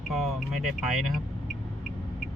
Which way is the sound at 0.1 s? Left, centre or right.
Centre.